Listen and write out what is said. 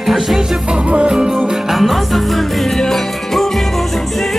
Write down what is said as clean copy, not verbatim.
A gente formando a nossa família, unidos juntinhos.